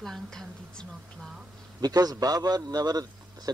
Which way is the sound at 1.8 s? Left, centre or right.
Right.